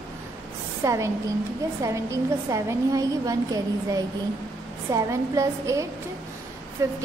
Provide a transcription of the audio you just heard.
17, ठीक है, 17 का 7 ही आएगी, 1 कैरी जाएगी। 7 + 8 15।